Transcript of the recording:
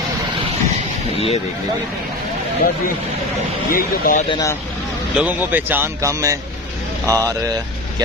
ये देख लीजिए, बस यही तो बात है ना, लोगों को पहचान कम है और।